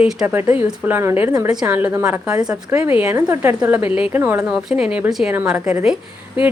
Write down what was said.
ഇഷ്ടപ്പെട്ടു, യൂസ്ഫുൾ ആണുണ്ടെങ്കിൽ നമ്മുടെ ചാനലൊന്ന് മറക്കാതെ സബ്സ്ക്രൈബ് ചെയ്യാനും തൊട്ടടുത്തുള്ള bell icon all എന്ന ഓപ്ഷൻ എനേബിൾ ചെയ്യാനും മറക്കരുത്.